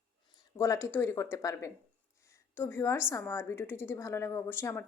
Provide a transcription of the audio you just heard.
গলাটি তৈরি করতে পারবেন। তো ভিউয়ার্স, আমার ভিডিওটি যদি ভালো লাগে অবশ্যই আমার